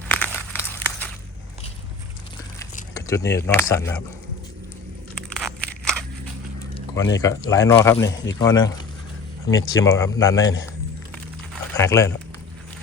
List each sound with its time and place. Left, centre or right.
0.1 s crumpling: centre
2.9 s speech: centre
5.3 s a sound: centre
7.2 s speech: centre
11.8 s speech: centre